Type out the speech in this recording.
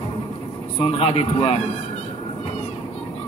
Son drap d'étoiles.